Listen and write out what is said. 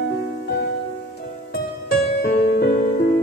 (no speech)